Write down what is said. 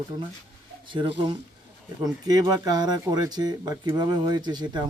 ঘটনা সেরকম এখন কে বা কাহারা করেছে বা কিভাবে হয়েছে সেটা।